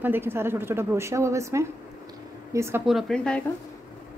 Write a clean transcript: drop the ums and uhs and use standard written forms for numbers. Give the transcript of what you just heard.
देखिए सारा छोटा छोटा ब्रोशिया हुआ है इसमें, ये इसका पूरा प्रिंट आएगा।